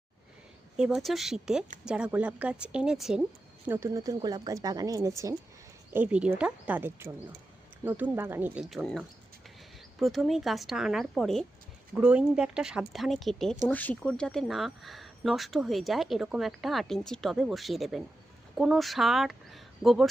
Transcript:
এবছর শীতে যারা গোলাপ গাছ এনেছেন, নতুন নতুন গোলাপ গাছ বাগানে এনেছেন, এই ভিডিওটা তাদের জন্য, নতুন বাগানিদের জন্য। প্রথমেই গাছটা আনার পরে গ্রোয়িং ব্যাগটা সাবধানে কেটে কোনো শিকড় যাতে না নষ্ট হয়ে যায় এরকম একটা 8 ইঞ্চি টবে বসিয়ে দেবেন। কোনো সার, গোবর।